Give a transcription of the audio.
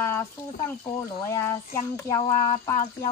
树上菠萝呀、香蕉啊、芭蕉。